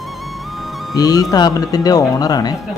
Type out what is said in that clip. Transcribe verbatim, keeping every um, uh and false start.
ഈ സ്ഥാപനത്തിന്റെ ഓണറാണേ.